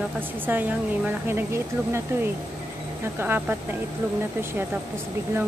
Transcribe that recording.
Kasi sayang eh, malaki nag-iitlog na to eh. Nakaapat na itlog na to siya. Tapos biglang